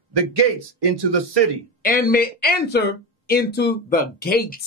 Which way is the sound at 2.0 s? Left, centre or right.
Centre.